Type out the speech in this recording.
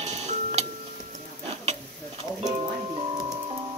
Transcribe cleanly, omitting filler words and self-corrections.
Yeah, that's what let you cook. Oh, he wanted me to cook.